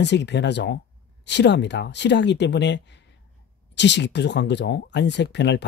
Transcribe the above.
안색이 변하죠. 싫어합니다. 싫어하기 때문에 지식이 부족한 거죠. 안색 변할.